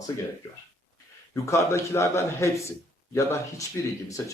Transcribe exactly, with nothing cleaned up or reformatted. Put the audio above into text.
Gerekiyor. Yukarıdakilerden hepsi ya da hiçbiri gibi.